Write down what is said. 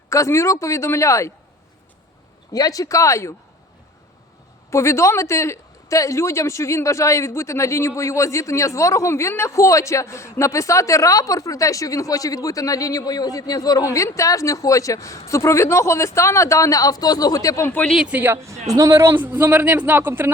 Казмірук, повідомляй. Я чекаю. Повідомити те людям, що він бажає відбути на лінію бойового зіткнення з ворогом, він не хоче. Написати рапорт про те, що він хоче відбути на лінію бойового зіткнення з ворогом, він теж не хоче. Супровідного листа на дане авто з логотипом "Поліція" з номерним знаком 13.